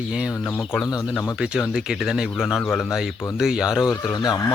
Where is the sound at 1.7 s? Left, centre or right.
Centre.